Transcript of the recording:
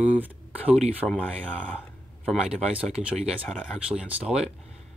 Moved Kodi from my device so I can show you guys how to actually install it.